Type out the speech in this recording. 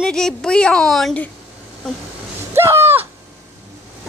Beyond. Ah!